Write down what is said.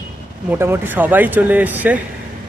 মোটামুটি সবাই চলে এসছে।